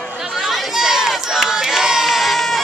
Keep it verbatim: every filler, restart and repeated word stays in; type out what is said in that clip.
No, no, no. They say they said.